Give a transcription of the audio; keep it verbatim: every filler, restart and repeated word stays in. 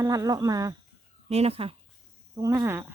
ลัดเลาะมา นี่นะคะ ตรงหน้า